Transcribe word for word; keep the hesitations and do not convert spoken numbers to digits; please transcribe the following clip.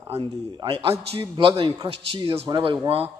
And uh, I urge you, brother in Christ Jesus, whenever you are,